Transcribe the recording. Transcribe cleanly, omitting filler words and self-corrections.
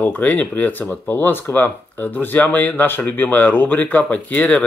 Украине, привет всем от Полонского. Друзья мои, наша любимая рубрика «Потери.